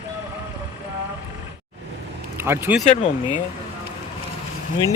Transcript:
అటు చూశాడు మమ్మీ. నువ్వు.